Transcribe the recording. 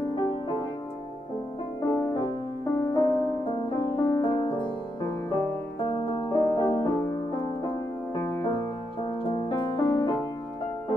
(no speech)